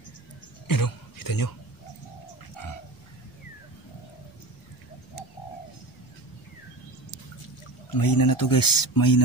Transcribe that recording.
Ano, kita nyo? Mahina na to guys, mahina.